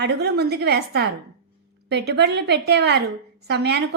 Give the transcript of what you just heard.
అడుగులు ముందుకు వేస్తారు. పెట్టుబడులు పెట్టేవారు సమయానుకూల.